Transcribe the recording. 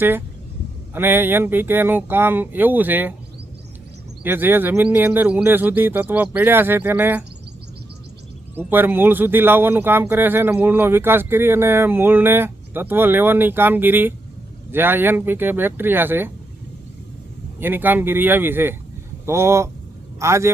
છે. અને એનપીકેનું કામ એવું છે કે જે જમીનની અંદર ઊંડે સુધી તત્વ પડ્યા છે તેને ઉપર મૂળ સુધી લાવવાનું કામ કરે છે અને મૂળનો વિકાસ કરી અને મૂળને તત્વ લેવાની કામગીરી જે આ એનપીકે બેક્ટેરિયા છે એની કામગીરી આવી છે. તો આ જે